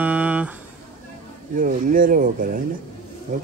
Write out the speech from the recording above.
यो मेरो हो होइन?